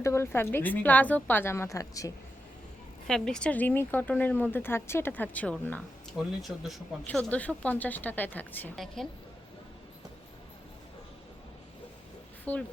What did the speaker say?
Fabrics, palazzo পাজামা থাকছে। ফ্যাব্রিক্সটা রিমি কটনের মধ্যে থাকছে। এটা থাকছে ওড়না। অনলি 1450। 1450 টাকায় থাকছে। দেখেন ফুল।